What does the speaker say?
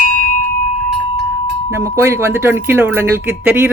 நம்ம கோயிலுக்கு வந்துட்டோன்னு கீழே உள்ளவங்களுக்கு தெரியுற.